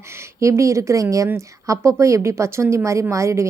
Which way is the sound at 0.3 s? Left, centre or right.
Right.